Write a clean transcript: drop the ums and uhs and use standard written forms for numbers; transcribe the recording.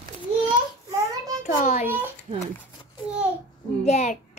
Tall. That.